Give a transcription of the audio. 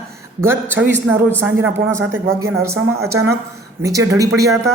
ગત 26ના રોજ સાંજના 6:45 વાગ્યાના અરસામાં અચાનક નીચે ઢળી પડ્યા હતા.